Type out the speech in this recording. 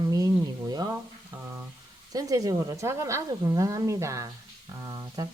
민이고요. 전체적으로 작은 아주 건강합니다.